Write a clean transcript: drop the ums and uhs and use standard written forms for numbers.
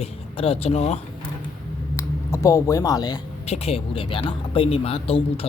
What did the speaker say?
အဲ့တော့ကျွန်တော်အပေါ်ပွဲမှာလည်းဖြစ်ခဲ့ဘူးတယ်ဗျာနော်။အပိတ်နေ့မှာ3ဘူးထွက်။